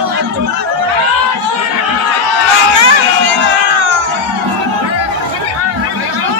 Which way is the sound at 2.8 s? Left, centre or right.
Right.